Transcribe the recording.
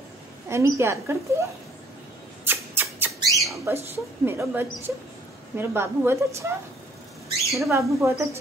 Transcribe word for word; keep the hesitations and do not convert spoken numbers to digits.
Any प्यार करती है। बच्चा मेरा बच्चा, मेरा बाबू बहुत अच्छा है, मेरा बाबू बहुत अच्छा।